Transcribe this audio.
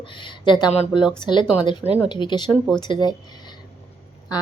যাতে আমার ব্লগ ছাড়লে তোমাদের ফোনে নোটিফিকেশন পৌঁছে যায়।